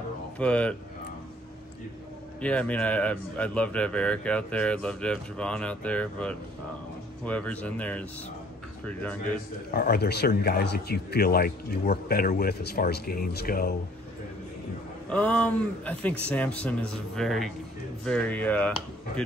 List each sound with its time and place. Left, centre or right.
0.4 s speech: centre
2.4 s speech: centre
9.7 s a man's voice: left
15.0 s speech: centre